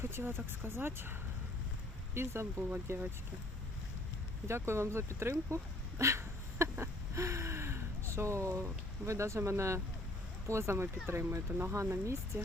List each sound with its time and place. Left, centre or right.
0.0 s speech: right
2.1 s speech: right
4.4 s speech: right
6.0 s a sound: right
10.4 s speech: right
11.7 s speech: right